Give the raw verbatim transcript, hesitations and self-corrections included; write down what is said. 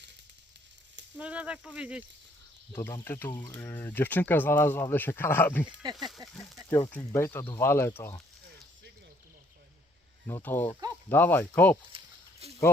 Można tak powiedzieć. To dam tytuł y, Dziewczynka znalazła w lesie karabin. Takiego clickbaita dowalę to. No to dawaj, kop.